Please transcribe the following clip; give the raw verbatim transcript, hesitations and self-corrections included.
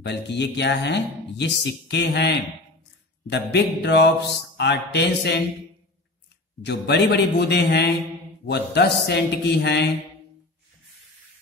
बल्कि ये क्या है? ये सिक्के हैं। The big drops are ten cent. जो बड़ी बड़ी बूंदें हैं, वह दस सेंट की हैं।